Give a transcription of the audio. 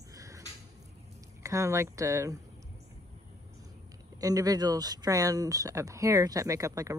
Kind of like the individual strands of hairs that make up like a